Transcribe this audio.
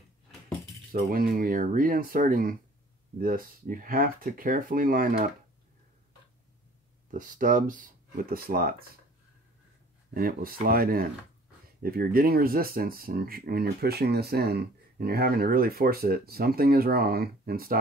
So when we are reinserting this, you have to carefully line up the stubs with the slots, and it will slide in. If you're getting resistance and when you're pushing this in and you're having to really force it, something is wrong and stop.